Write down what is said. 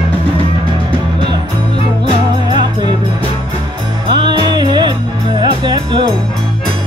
Yeah, out, baby. I ain't heading out that door.